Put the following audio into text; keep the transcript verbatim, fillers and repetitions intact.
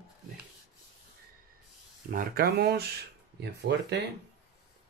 Bien. Marcamos bien fuerte.